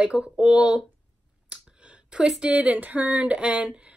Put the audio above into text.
Like all twisted and turned, and